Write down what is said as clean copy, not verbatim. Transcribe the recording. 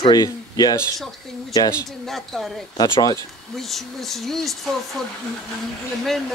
Yes. Workshop thing, which went in that direction. That's right. Which was used for the men.